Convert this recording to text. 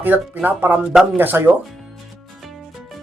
Pinaparamdam niya sa'yo.